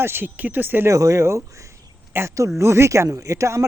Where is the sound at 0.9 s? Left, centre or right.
Right.